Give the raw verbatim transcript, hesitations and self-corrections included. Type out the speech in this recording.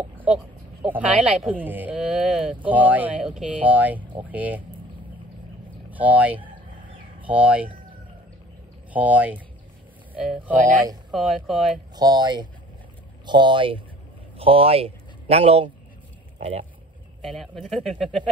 อกอกผายไหล่ผึ่ง โอเค เออก้มลงหน่อยโอเค คอย โอเค คอย คอย คอย เออคอยนะคอยคอย คอย คอย คอย นั่งลง ไปแล้ว ไปแล้ว